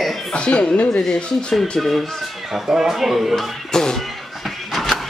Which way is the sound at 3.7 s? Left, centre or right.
Centre.